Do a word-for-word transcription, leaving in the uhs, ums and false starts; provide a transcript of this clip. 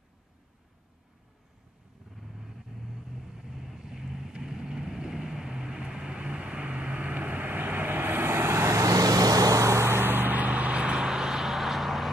(no speech)